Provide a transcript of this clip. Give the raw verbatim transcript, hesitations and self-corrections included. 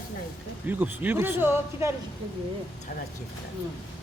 일곱 시 일곱 시. 그래서 기다리실 거지. 자가씨. 응.